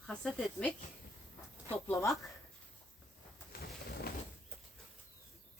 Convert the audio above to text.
Hasat etmek, toplamak.